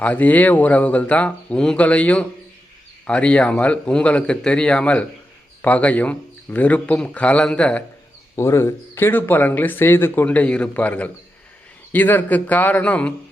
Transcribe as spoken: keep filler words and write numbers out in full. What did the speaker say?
அதே உறவுகள் தான் உங்களையும் அறியாமல், உங்களுக்கு தெரியாமல் பகையும் வெறுப்பும் கலந்த ஒரு கெடு பலன்களை செய்து கொண்டே இருப்பார்கள். இதற்கு காரணம்.